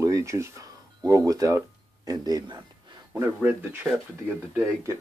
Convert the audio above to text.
Ages, world without end. Amen. When I read the chapter the other day, getting